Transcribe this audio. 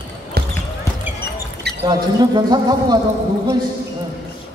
자, 진주 경상타부가족 유근 씨.